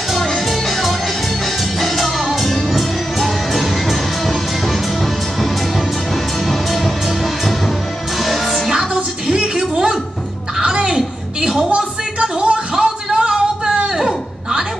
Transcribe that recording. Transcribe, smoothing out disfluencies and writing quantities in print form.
这都是铁球盘，那呢？你予我时间，予我哭一个老爸。那呢？